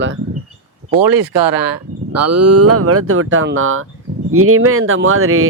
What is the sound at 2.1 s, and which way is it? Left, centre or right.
Speech, right.